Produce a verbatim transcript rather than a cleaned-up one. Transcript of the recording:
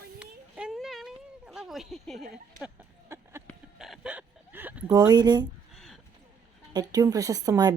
എന്താണ്? അതാ പോയി. ഗോവയിലെ ഏറ്റവും പ്രശസ്തമായ.